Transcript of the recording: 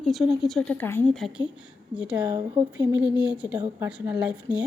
কিছু না কিছু একটা কাহিনী থাকে, যেটা হোক ফ্যামিলি নিয়ে, যেটা হোক পার্সোনাল লাইফ নিয়ে।